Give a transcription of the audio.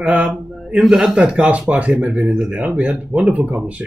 At that cast party, I met Virendra Dayal. We had wonderful conversation.